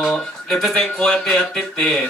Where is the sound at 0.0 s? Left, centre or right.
Centre.